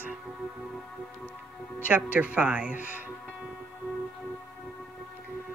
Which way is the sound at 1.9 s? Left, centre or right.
Right.